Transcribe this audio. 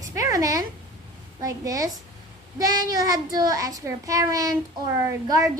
Experiment like this, then you have to ask your parent or guardian.